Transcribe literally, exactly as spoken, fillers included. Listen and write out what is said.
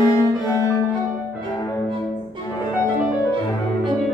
(no speech)